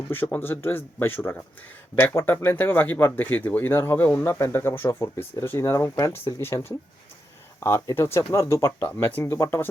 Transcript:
2450-এর dress 2200 টাকা। Back পার্টটা plane থাকবে, বাকি পার্ট দেখিয়ে দিব। ইনার হবে, ওন্না, প্যান্টের কাপড় সহ 4 পিস। এটা হচ্ছে ইনার এবং প্যান্ট, সিল্কি শ্যান্টেন। আর এটা হচ্ছে আপনার দুপাট্টা, ম্যাচিং দুপাট্টা পাচ্ছেন।